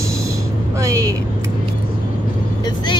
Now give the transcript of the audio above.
Wait. If they